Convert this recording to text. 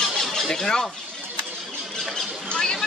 Νεκρό.